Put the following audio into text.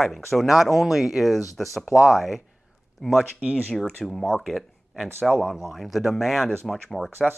So not only is the supply much easier to market and sell online, the demand is much more accessible.